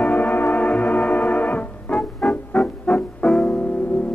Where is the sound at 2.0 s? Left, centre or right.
Centre.